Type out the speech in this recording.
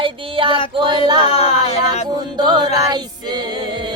দিয়া কয়লায় আগুন ধরাইছে।